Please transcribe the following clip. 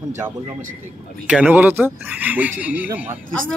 যা বলবো আমরা সেটাই করব। কেন বলো তো? বলছি উনি না মাতৃ।